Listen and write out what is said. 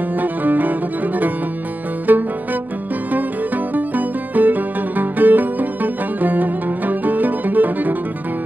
(no speech)